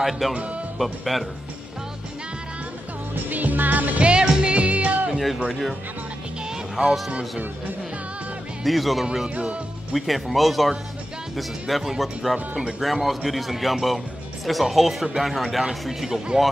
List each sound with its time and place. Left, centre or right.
0.2 s speech: centre
3.3 s music: right
4.0 s music: right
5.1 s music: centre
5.5 s speech: centre
6.8 s speech: right
8.6 s speech: centre
9.0 s speech: centre
9.3 s music: right
9.9 s speech: centre